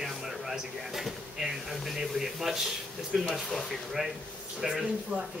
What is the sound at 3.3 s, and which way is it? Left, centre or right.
Speech, centre.